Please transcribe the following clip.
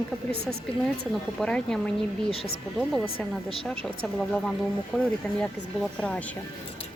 Плюсе спідниця, але попередня мені більше сподобалася, вона дешевша. Оця була в лавандовому кольорі, там якість була краща.